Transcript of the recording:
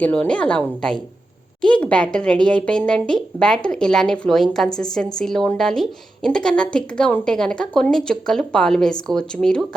మధ్యలోనే అలా ఉంటాయి. Cake batter ready అయిపోయిందండి. బ్యాటర్ ఇలానే ఫ్లోయింగ్ కన్సిస్టెన్సీలో ఉండాలి. ఇంతకన్నా థిక్గా ఉంటే కనుక కొన్ని చుక్కలు పాలు వేసుకోవచ్చు మీరు.